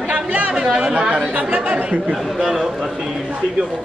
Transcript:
లంకలో ప్రతి ఇంటికి ఒక.